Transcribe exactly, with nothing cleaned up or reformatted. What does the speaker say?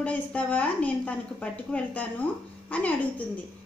కూడా ఇస్తావా, నేను తనకు పట్టుకు వెళ్తాను అని అడుగుతుంది.